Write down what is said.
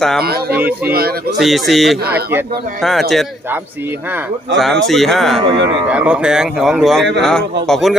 3 44 44 57 57 345 345พ่อแพงหนองหลวงเอาขอบคุณ